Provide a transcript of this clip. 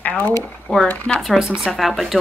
out, or not throw some stuff out, but